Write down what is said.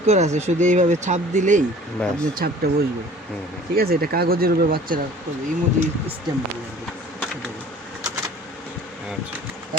করা আছে, শুধু এইভাবে ছাপ দিলেই আপনার ছাপটা বসবে। ঠিক আছে, এটা কাগজের উপরে বাচ্চারা করবে, ইমোজি স্ট্যাম্প বলে আর কি এটাকে। আচ্ছা।